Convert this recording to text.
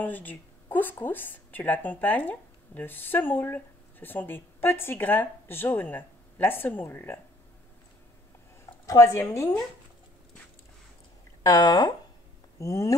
Du couscous, tu l'accompagnes de semoule. Ce sont des petits grains jaunes, la semoule. Troisième ligne. 1,